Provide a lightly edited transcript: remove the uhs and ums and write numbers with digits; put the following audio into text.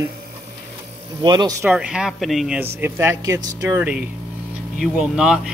What'll start happening is if that gets dirty, you will not